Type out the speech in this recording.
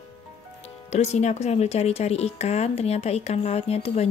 Terus ini aku sambil cari-cari ikan, ternyata ikan lautnya tuh banyak.